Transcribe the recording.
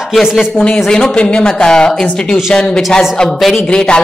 कि SLS Pune is premium institution which has a very great.